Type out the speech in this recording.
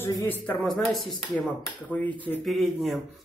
Есть тормозная система, как вы видите, передняя.